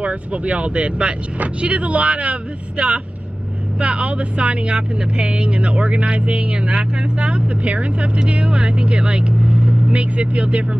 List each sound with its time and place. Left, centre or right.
0.0 s speech: right